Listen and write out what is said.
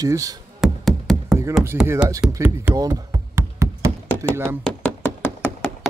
You can obviously hear that's completely gone. Delam.